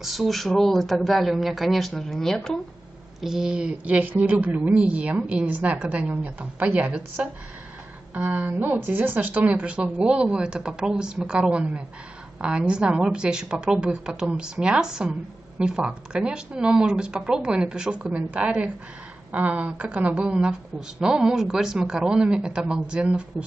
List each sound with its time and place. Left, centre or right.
0.0 s speech: centre
3.2 s a woman's voice: centre